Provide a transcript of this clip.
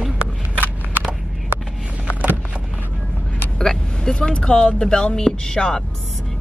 Okay, this one's called the Bellemeade Shops.